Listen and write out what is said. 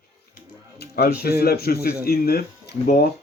Ale już jest lepszy, już jest inny, bo.